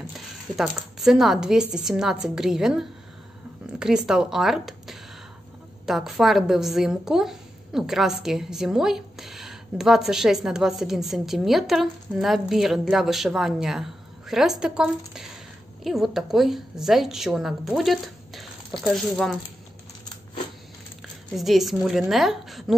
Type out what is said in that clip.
Итак, цена 217 гривен. Crystal Art. Так, фарбы взимку, ну, краски зимой. 26 на 21 сантиметр. Набір для вишивання хрестиком. И вот такой зайчонок будет. Покажу вам здесь мулине. Ну,